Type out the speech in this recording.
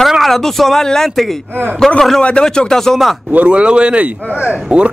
Haramcad hadduu Somaliland tegey, Gorgorna waa daba joogtaa, soo maa? War walla weynay.